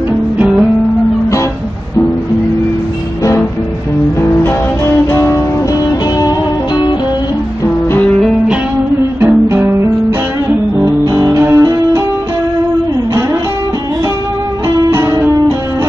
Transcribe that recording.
(no speech)